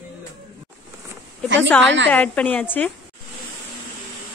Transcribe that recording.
இப்போ salt add பண்ணியாச்சு.